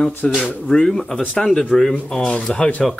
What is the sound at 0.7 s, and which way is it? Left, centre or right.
Speech, centre.